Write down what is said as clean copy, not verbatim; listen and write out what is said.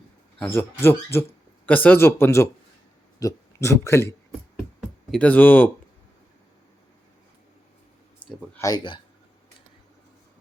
हां, झोप झोप झोप, कसं झोप, पण झोप झोप झोप खाली, इथं झोप. ते बघ, हाय का?